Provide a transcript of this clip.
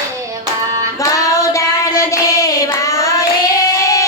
દેવા. ગૌદાન દેવા.